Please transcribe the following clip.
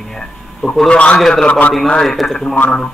இப்போ பொதுவாக ஆங்கிலத்தில் பார்த்தீங்கன்னா எக்கச்சக்கமான.